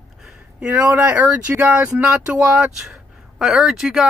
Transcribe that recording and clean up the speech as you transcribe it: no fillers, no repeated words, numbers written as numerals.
You know what I urge you guys not to watch? I urge you guys.